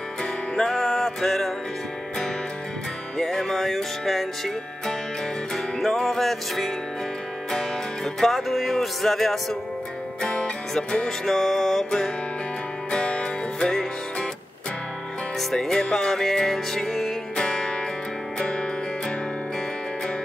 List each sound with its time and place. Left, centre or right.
0.2 s music: centre
3.2 s music: centre
5.8 s music: centre
10.2 s music: left
11.1 s music: centre
12.9 s music: left
15.5 s music: centre